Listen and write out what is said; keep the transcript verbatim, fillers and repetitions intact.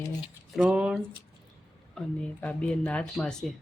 ત્રણ અને એક આ બેનના હાથમાં છે.